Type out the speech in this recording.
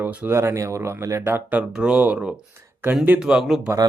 ಸುಧಾರಾಣಿ ಅವರು, ಆಮೇಲೆ doctor bro ಅವರು ಖಂಡಿತವಾಗ್ಲೂ ಬರಲ್ಲ.